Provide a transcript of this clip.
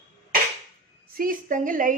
ಸೀಸ್ದಂಗೆ.